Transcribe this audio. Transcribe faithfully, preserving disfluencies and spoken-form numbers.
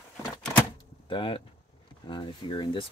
That. Uh, if you're in this